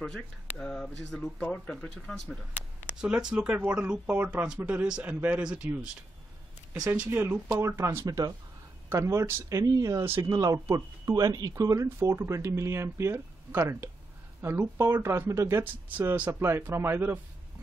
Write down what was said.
Project, which is the loop power temperature transmitter. So let's look at what a loop power transmitter is and where is it used. Essentially, a loop power transmitter converts any signal output to an equivalent 4 to 20 milliampere current. Now, loop power transmitter gets its supply from either a